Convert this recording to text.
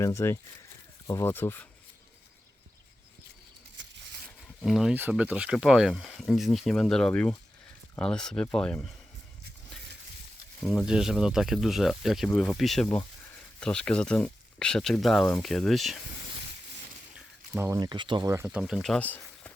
Więcej owoców. No i sobie troszkę pojem. Nic z nich nie będę robił, ale sobie pojem. Mam nadzieję, że będą takie duże, jakie były w opisie, bo troszkę za ten krzeczek dałem kiedyś. Mało nie kosztował jak na tamten czas.